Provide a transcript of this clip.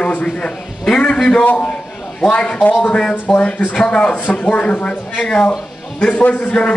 As we can. Even if you don't like all the bands playing, just come out, support your friends, hang out. This place is going to